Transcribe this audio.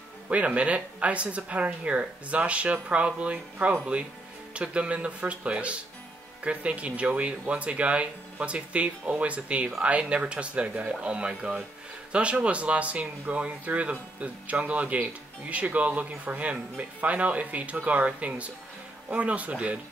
Wait a minute, I sense a pattern here. Zasha probably took them in the first place. Good thinking, Joey. Once a guy, once a thief, always a thief. I never trusted that guy. Oh my god. Zasha was last seen going through the jungle gate. You should go looking for him. Find out if he took our things or knows who did.